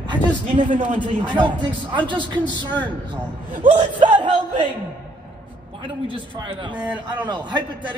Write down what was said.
You never know until you try. I don't think so. I'm just concerned is all. Well, it's not helping! Why don't we just try it out? Man, I don't know. Hypothetically.